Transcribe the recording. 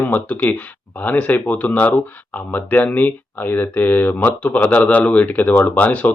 మత్తుకి బానిసైపోతున్నారు. ఆ మద్యాన్ని, ఏదైతే మత్తు పదార్థాలు వేటికైతే వాళ్ళు బానిస.